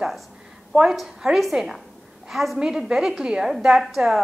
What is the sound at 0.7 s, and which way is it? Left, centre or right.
A woman's voice, centre.